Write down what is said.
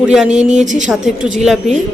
পুরি আনিয়ে নিয়েছি, সাথে একটু জিলাপি।